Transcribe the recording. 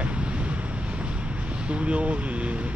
Studio thì.